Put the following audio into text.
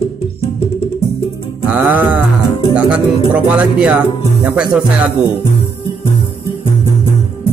Ah, nggak akan berubah lagi dia sampai selesai lagu.